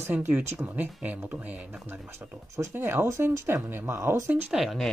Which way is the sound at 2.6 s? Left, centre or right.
Right.